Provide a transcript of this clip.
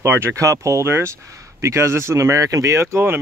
Larger cup holders, because this is an American vehicle and